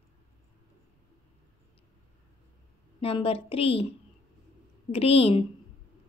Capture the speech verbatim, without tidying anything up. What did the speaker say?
Number three, green.